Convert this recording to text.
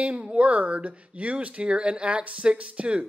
Word used here in Acts 6:2.